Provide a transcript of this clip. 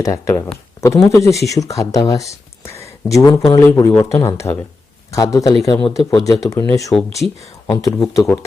এটা একটা ব্যাপার। প্রথমত যে শিশুর খাদ্যাভ্যাস, জীবন প্রণালীর পরিবর্তন আনতে হবে। খাদ্য তালিকার মধ্যে পর্যাপ্ত পরিমাণে সবজি অন্তর্ভুক্ত করতে।